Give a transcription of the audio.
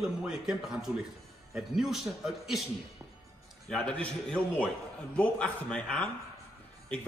Mooie camper gaan toelichten. Het nieuwste uit Isnje. Ja, dat is heel mooi. Loop achter mij aan. Ik